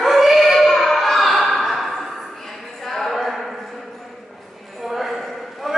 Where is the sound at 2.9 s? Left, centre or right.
Centre.